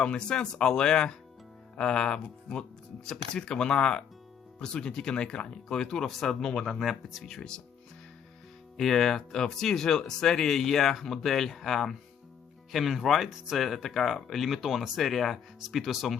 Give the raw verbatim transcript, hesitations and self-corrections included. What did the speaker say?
Певний сенс, але е, ця підсвітка, вона присутня тільки на екрані. Клавіатура все одно вона не підсвічується. І е, в цій же серії є модель е, Hemingwrite, це така лімітована серія з підписом.